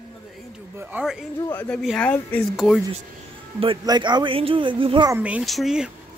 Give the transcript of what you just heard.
Another angel, but our angel that we have is gorgeous. But like our angel, like we put on main tree.